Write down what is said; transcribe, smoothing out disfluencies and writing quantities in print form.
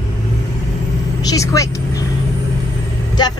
She's quick.